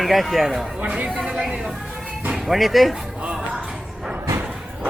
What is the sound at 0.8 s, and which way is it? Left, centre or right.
Speech, right.